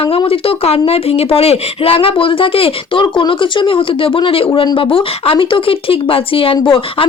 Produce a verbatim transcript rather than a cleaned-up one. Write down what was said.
রাঙামতি তো কান্নায় ভেঙে পড়ে। রাঙা বলতে থাকে, তোর কোনো কিছু আমি হতে দেবো না রে উড়ানবাবু, আমি তোকে ঠিক বাঁচিয়ে আনবো। আমি।